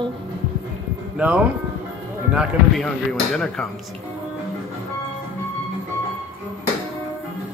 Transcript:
No? You're not going to be hungry when dinner comes.